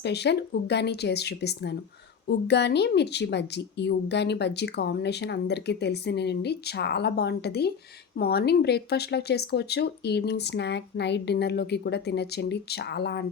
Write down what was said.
Special uggani చేసి చూపిస్తున్నాను. ఉగ్గాని మిర్చి బజ్జీ. ఈ ఉగ్గాని బజ్జీ కాంబినేషన్ అందరికీ తెలిసిందేనండి. చాలా బాగుంటుంది. మార్నింగ్ బ్రేక్ఫాస్ట్లో చేసుకోవచ్చు, evening snack, night డిన్నర్లోకి కూడా తినచ్చండి. చాలా.